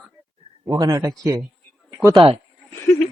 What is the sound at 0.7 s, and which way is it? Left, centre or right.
Speech, right.